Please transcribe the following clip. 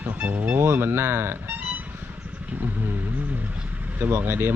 โอ้โห มันน่า จะบอกไงดี